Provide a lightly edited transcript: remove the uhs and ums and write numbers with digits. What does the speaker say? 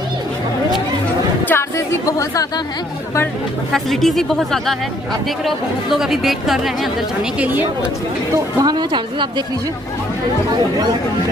Charges भी बहुत ज़्यादा हैं पर फैसिलिटीज़ भी बहुत ज़्यादा है। आप देख रहे हो बहुत लोग अभी वेट कर रहे हैं अंदर जाने के लिए। तो वहाँ में चार्जेस आप देख लीजिए।